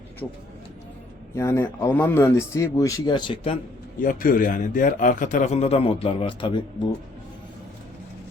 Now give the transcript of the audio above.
Çok yani Alman mühendisliği bu işi gerçekten yapıyor yani. Diğer arka tarafında da modlar var tabi bu.